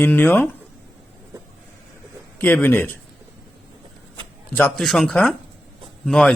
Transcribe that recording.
নির্ণয় কেবিনের যাত্রী সংখ্যা 9।